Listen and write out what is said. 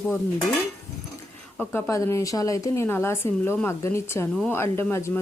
పోతుంది. ఒక 10 నిమిషాలు అయితే నేను అలా సిమ్లో మగ్గనిచ్చాను. అంటే మధ్య.